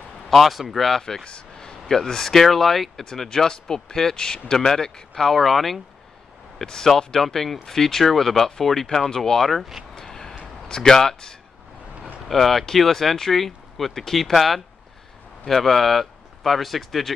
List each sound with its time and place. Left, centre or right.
0.3 s speech: centre
1.2 s a sound: left
1.7 s speech: centre
9.9 s a sound: centre
10.4 s speech: centre
12.3 s speech: centre